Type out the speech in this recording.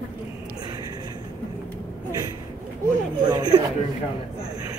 Character encounter.